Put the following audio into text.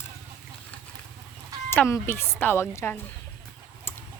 Tambis tawag dyan.